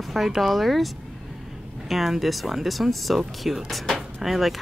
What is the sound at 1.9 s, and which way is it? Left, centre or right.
Speech, centre.